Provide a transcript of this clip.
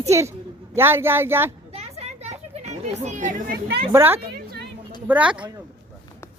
Bitir. Gel gel gel. Ben sana daha çok önem gösteriyorum. Hep ben Bırak. Bırak.